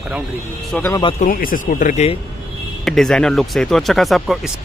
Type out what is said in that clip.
Around review. सो अगर मैं बात करूं इस स्कूटर के डिज़ाइनर लुक से, तो अच्छा खासा आपको।